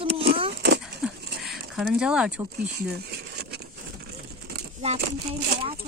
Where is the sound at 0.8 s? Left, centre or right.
Centre.